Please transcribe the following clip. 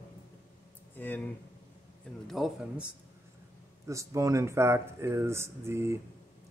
In the dolphins. This bone, in fact, is the